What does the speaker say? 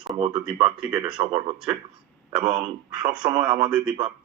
সম্ভবত দ্বিপাক্ষিক এটা সফর হচ্ছে এবং সবসময় আমাদের দ্বিপাক্ষিক।